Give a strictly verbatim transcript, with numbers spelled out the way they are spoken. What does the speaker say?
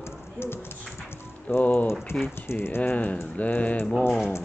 The peach and lemon.